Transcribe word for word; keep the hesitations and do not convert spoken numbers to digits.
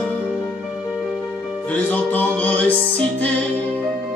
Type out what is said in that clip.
De les entendre réciter.